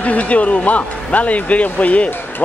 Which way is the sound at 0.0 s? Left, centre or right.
Left.